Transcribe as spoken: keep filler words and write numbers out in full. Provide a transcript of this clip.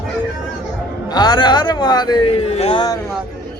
Har Har Mahadev.